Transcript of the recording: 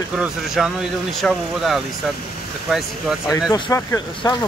Kroz Režanu ide u Nišavu voda, ali sad kakva je situacija, ne znam. A i to stalno.